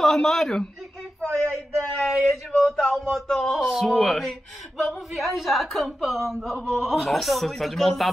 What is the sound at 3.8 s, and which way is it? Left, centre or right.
A woman's voice, centre.